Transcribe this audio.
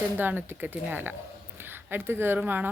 എന്താണ് ടിക്കറ്റിന് വില. അടുത്ത് കയറും വേണം.